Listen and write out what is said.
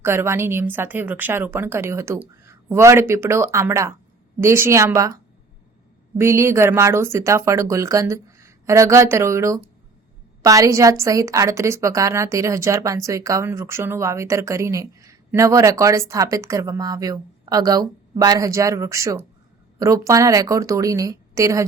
કરવાની નેમ સાથે વૃક્ષારોપણ કર્યું હતું. વડ, પીપળો, આમળા, દેશી આંબા, બીલી, ગરમાળો, સીતાફળ, ગુલકંદ, રગત, રોયડો, પારિજાત સહિત 38 પ્રકારના 13,551 વૃક્ષોનું વાવેતર કરીને નવો રેકોર્ડ સ્થાપિત કરવામાં આવ્યો. અગાઉ 12,000 વૃક્ષો રોપવાના રેકોર્ડ તોડીને 13.